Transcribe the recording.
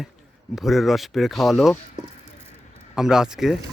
ভোরের রস পেরে খাওয়ালো। আমরা আজকে।